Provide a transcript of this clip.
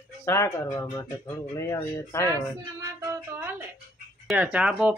શા કરવા માટે થોડુંક લઈ આવીએ થાય હવે. તો હાલે. ચાબો.